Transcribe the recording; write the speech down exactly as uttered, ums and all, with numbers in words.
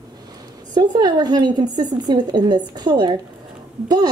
So far we're having consistency within this color, but